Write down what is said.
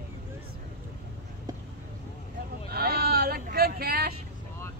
Oh, look good, Cash.